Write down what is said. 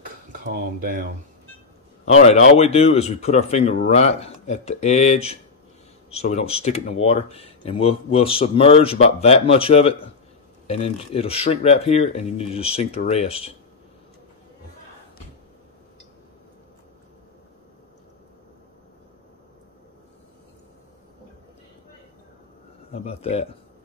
Calm down. All right, all we do is we put our finger right at the edge so we don't stick it in the water, and we'll submerge about that much of it, and then it'll shrink wrap here, and you need to just sink the rest. How about that?